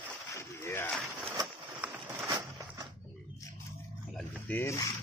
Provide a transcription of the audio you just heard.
Iya. Lanjutin.